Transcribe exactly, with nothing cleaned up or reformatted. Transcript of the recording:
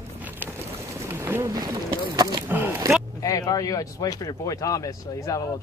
Hey, if I were you, I just wait for your boy Thomas. So he's having a little.